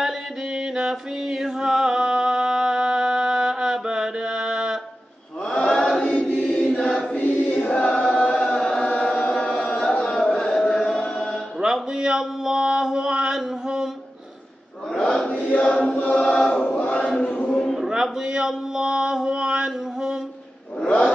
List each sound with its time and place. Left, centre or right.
0.6 s music: centre
5.4 s chant: centre
6.0 s choir: left
6.4 s choir: centre
7.2 s choir: left
8.3 s chant: centre
9.3 s carnatic music: centre
10.3 s chant: centre
11.6 s mantra: centre
15.2 s choir: left
17.1 s chant: centre
17.4 s a sound: left
17.7 s mantra: centre